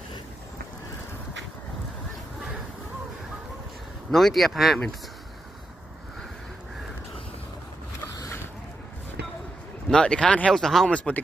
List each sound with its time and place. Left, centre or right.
4.1 s speech: centre
9.8 s speech: centre
10.5 s speech: centre